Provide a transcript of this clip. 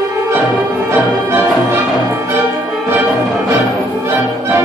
(no speech)